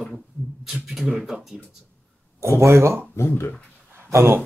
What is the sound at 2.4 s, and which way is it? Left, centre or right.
Speech, right.